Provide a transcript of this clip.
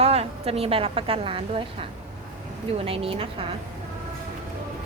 ก็จะมีใบรับประกันร้านด้วยค่ะ อยู่ในนี้นะคะ